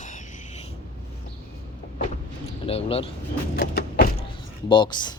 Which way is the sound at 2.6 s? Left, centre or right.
Centre.